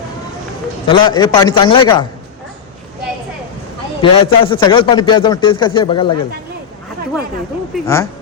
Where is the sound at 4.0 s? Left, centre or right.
Centre.